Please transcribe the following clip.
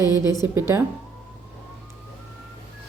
এই রেসিপিটা।